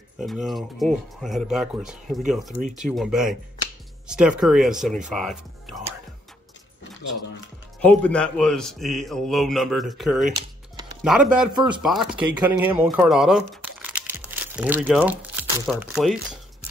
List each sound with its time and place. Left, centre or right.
0.2 s a man's voice: centre
7.8 s a man's voice: centre
11.3 s a man's voice: centre